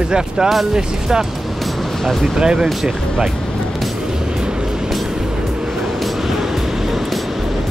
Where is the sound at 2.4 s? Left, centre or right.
Right.